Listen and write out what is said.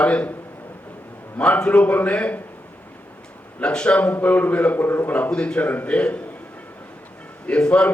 రాలేదు. మార్చి లోపలనే 1,37,000 కోట్ల రూపాయలు అప్పు తెచ్చారంటే.